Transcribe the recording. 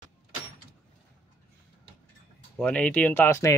180 yung taas na.